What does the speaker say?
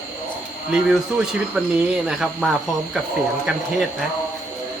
รีวิวสู้ชีวิตวันนี้นะครับ มาพร้อมกับเสียงกันเทศนะ